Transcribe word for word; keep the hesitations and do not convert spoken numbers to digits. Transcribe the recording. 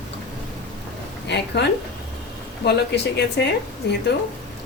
এখন বলক এসে গেছে যেহেতু।